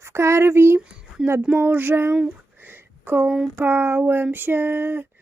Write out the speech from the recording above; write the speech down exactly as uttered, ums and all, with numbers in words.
W Karwi nad morzem kąpałem się.